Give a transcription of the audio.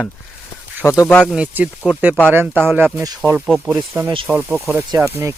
শতভাগ নিশ্চিত করতে পারেন, তাহলে আপনি স্বল্প পরিশ্রমে স্বল্প খরচে আপনি।